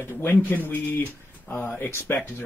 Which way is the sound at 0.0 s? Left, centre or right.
Left.